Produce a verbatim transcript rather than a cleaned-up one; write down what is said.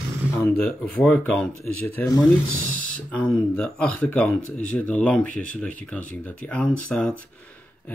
Aan de voorkant zit helemaal niets. Aan de achterkant zit een lampje, zodat je kan zien dat die aanstaat.